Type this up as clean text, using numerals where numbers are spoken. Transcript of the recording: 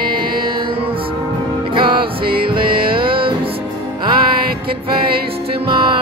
Because he lives, I can face tomorrow.